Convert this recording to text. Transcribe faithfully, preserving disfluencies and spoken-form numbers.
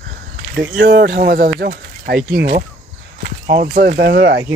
Danger ठाउँमा जाँदैछौँ, hiking हो, आउँछ डेन्जर हाइकिङ।